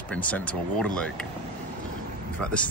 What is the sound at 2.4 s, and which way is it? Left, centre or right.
Speech, centre.